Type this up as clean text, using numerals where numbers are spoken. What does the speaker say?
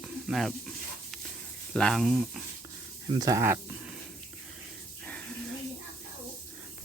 นะครับ ล้าง ให้มันสะอาด